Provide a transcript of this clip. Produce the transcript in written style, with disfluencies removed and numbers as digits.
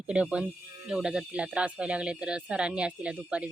इकडं पण एवढा जर तिला त्रास व्हायला लागले तर सरांनी आज तिला दुपारी.